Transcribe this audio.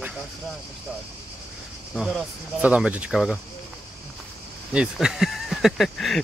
Kasra, jakoś tak. No. Co tam będzie ciekawego? Nic.